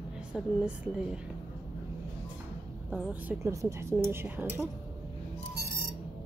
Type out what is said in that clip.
حسب الناس اللي ضروري خصو يتلبس من تحت منه شي حاجة.